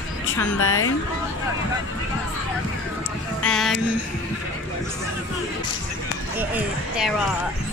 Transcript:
Trombone. There are.